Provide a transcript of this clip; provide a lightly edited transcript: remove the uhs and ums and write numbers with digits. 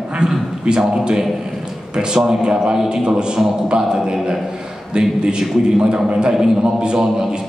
Qui siamo tutte persone che a vario titolo si sono occupate dei circuiti di moneta complementare, quindi non ho bisogno di